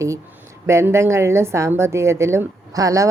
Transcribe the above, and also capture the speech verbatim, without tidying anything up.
ബന്ധങ്ങളിലും സാമ്പത്തികത്തിലും ഫല.